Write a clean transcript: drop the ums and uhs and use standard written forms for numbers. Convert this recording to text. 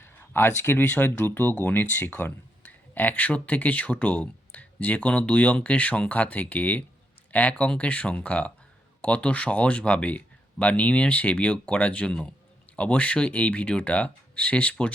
আজকের বিষয় দ্রুত গণিত শিখন। 100-র থেকে ছোট যে কোনো দুই অঙ্কের সংখ্যা থেকে এক অঙ্কের সংখ্যা কত সহজভাবে বা নিমেষে বিয়োগ করার জন্য অবশ্যই এই ভিডিওটা শেষ পর্যন্ত।